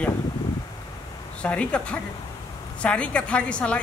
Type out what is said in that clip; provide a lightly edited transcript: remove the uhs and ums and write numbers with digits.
ᱭᱟ, ᱥᱟᱹᱨᱤ ᱠᱟᱛᱷᱟ ᱜᱮ, ᱥᱟᱹᱨᱤ ᱠᱟᱛᱷᱟ ᱜᱮ ᱥᱟᱞᱟ᱾